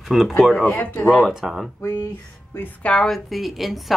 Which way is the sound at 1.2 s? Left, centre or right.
Centre.